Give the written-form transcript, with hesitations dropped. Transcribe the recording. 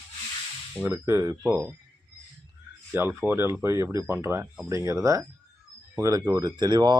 உங்களுக்கு இப்போது L4 L5 எப்படி பண்ணுறேன் அப்படிங்கிறத உங்களுக்கு ஒரு தெளிவாக.